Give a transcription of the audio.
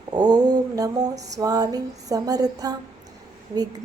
Om Namo Swami Samartha.